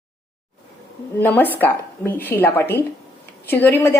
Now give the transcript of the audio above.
नमस्कार, मी शीला पाटील. शिदोरीमध्ये.